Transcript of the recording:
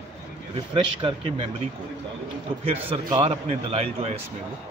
Refresh करके memory को, तो फिर सरकार अपने दलाइल जो है इसमें वो।